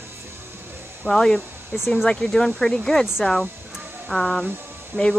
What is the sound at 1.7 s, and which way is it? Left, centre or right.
Speech, left.